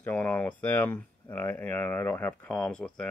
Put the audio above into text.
Going on with them, and I don't have comms with them.